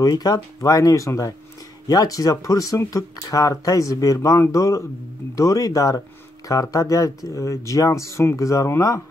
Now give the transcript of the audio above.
Рӯӣ кард, вай нависонда: як чиза пурсум, ту картаи Сбербанк дорӣ, дар картат як ҷиян сум гузарона.